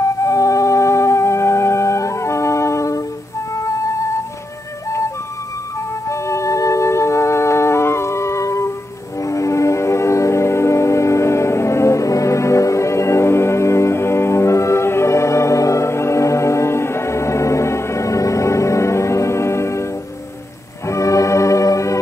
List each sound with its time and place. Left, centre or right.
0.0 s music: left
6.0 s music: left
20.9 s music: left